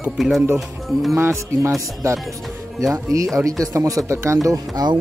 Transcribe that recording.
Recopilando más y más datos, ¿ya? Y ahorita estamos atacando a un